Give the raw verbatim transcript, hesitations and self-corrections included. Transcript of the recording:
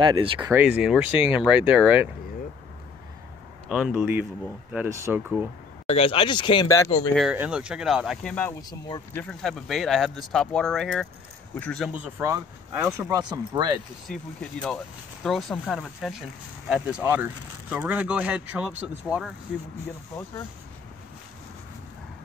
That is crazy, and we're seeing him right there, right? Yep. Unbelievable. That is so cool. All right, guys, I just came back over here, and look, check it out. I came out with some more different type of bait. I have this top water right here, which resembles a frog. I also brought some bread to see if we could, you know, throw some kind of attention at this otter. So we're gonna go ahead, chum up some of this water, see if we can get him closer.